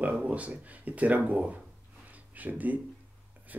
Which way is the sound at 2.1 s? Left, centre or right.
Right.